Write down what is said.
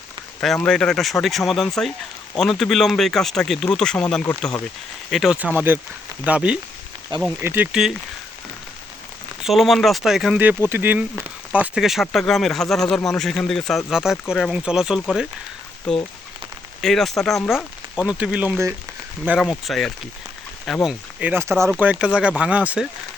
তাই আমরা এটার একটা সঠিক সমাধান চাই। অনতিবিলম্বে এই কাজটাকে দ্রুত সমাধান করতে হবে, এটা হচ্ছে আমাদের দাবি। এবং এটি একটি চলমান রাস্তা, এখান দিয়ে প্রতিদিন 5 থেকে 7টা গ্রামের হাজার হাজার মানুষ এখান থেকে যাতায়াত করে এবং চলাচল করে। তো এই রাস্তাটা আমরা অনতিবিলম্বে মেরামত চাই আর কি। এবং এই রাস্তার আরও কয়েকটা জায়গায় ভাঙা আছে।